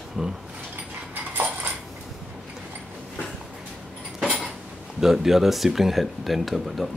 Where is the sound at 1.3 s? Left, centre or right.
Right.